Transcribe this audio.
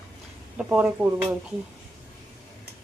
এটা পরে করবো আর কি।